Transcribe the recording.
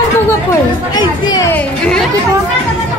को।